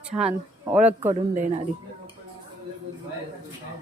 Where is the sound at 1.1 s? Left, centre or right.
Right.